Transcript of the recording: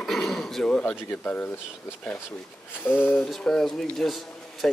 You said what? How'd you get better this past week? This past week, just